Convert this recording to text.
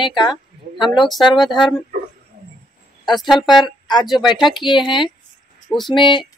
का हम लोग सर्वधर्म स्थल पर आज जो बैठक किए हैं उसमें।